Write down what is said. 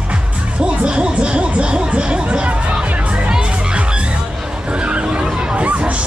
Runter, runter, runter, runter, runter.